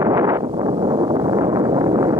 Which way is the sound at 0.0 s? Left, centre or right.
Centre.